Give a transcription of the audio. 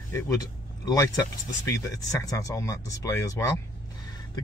It would light up to the speed that it's set at on that display as well. The